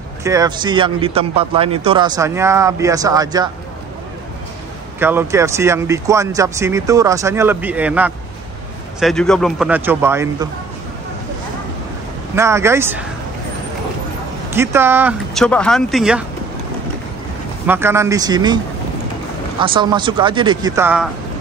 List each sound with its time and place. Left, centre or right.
0.2 s a man's voice: centre
5.0 s a man's voice: centre
12.4 s a man's voice: centre
14.5 s speech: centre
17.6 s a man's voice: centre
19.6 s a man's voice: centre